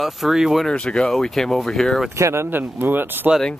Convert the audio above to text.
About 3 winters ago, we came over here with Kenan and we went sledding.